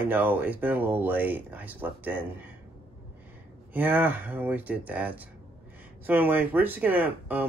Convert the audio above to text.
I know, it's been a little late. I slept in. Yeah, I always did that. So anyways, we're just gonna